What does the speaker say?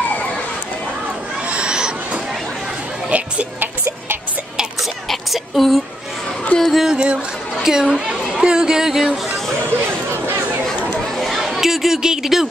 Exit, exit, exit, exit, exit. Ooh. Goo, goo, goo. Goo, goo, goo, goo. Goo, goo, giggity, goo.